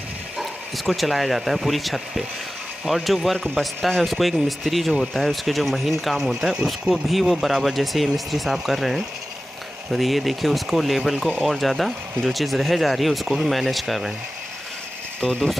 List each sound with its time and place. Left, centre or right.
0.4 s speech: centre
6.5 s speech: centre
7.1 s speech: centre
15.1 s speech: left